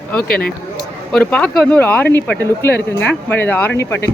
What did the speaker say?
ஓகேண்ணே. ஒரு பார்க்க வந்து ஒரு ஆரணி பட்டு லுக்கில் இருக்குங்க. பட் இது ஆரணி பட்டு.